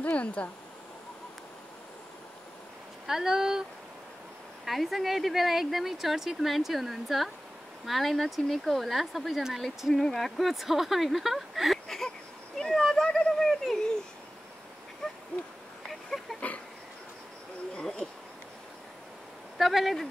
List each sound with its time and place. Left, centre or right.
0.0 s speech: left
3.1 s speech: centre
4.6 s speech: centre
15.9 s a sound: centre
16.3 s a sound: left
17.7 s owl: centre
19.6 s speech: centre